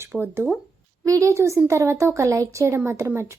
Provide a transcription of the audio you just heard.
మర్చిపోవద్దు. వీడియో చూసిన తర్వాత ఒక లైక్ చేయడం మాత్రం మర్చిపోవద్దు.